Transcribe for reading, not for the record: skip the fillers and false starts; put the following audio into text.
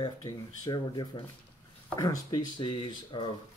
Grafting several different species of